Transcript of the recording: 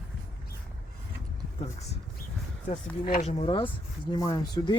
Так. Це собі ложимо раз, знімаємо сюди.